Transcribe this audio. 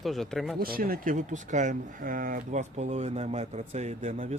Теж 3 метри. Лущильники випускаємо 2,5 метра, це йде навісний.